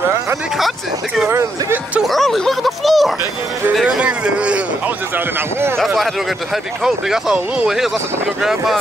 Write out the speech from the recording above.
I need content. Nigga, too early. Nigga, too early. Look at the floor. I was just out in that warm. That's why I had to go get the heavy coat, nigga. I saw a little with his. I said, let me go grab mine.